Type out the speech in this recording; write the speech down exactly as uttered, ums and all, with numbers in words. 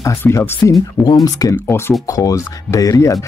As we have seen, worms can also cause diarrhea.